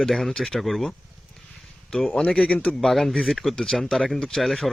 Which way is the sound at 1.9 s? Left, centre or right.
Centre.